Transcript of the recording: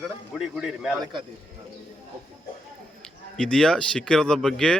ಗುಡಿ ಗುಡಿ ರೀ ಮ್ಯಾಲ. ಕಾಳಿಕಾದೇವಿ. ಇದೆಯಾ ಶಿಖರದ ಬಗ್ಗೆ.